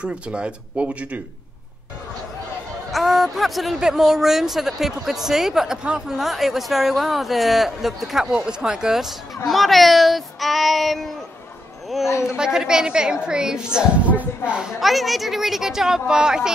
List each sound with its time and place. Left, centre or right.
0.0 s a woman's voice: centre
2.9 s speech: centre
12.4 s a woman's voice: centre
14.8 s speech: centre